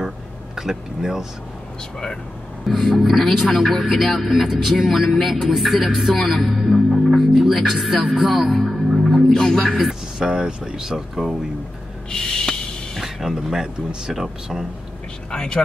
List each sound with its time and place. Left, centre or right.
0.6 s speech: centre
2.7 s speech: centre
3.1 s a man's voice: centre
8.3 s music: centre
9.3 s speech: centre
10.1 s speech: centre
12.1 s snort: centre
13.0 s a man's voice: centre
15.3 s speech: left